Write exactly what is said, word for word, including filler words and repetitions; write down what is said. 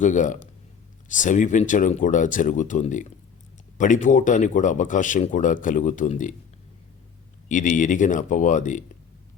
సమీపించడం కూడా జరుగుతుంది. పడిపోవటానికి కూడా అవకాశం కూడా కలుగుతుంది. ఇది ఎరిగిన అపవాది.